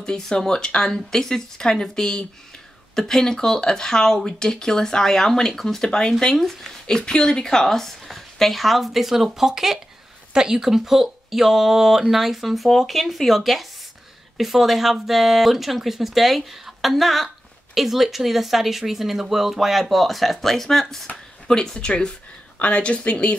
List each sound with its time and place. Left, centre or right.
0.0 s speech: centre
21.1 s a woman's voice: left
21.5 s a woman's voice: centre